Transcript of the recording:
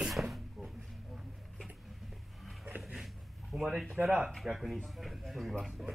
ここまで来たら逆に飛びます。